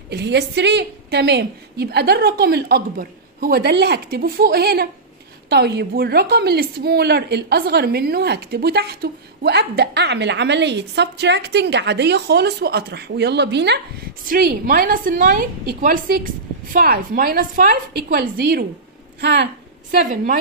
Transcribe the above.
اللي هي 3. تمام، يبقى ده الرقم الأكبر، هو ده اللي هكتبه فوق هنا. طيب، والرقم ال smaller، الأصغر منه، هكتبه تحته، وابدا اعمل عملية subtracting عادية خالص واطرح. ويلا بينا. 3 minus 9 equal 6، 5 minus 5 equal 0، ها، 7.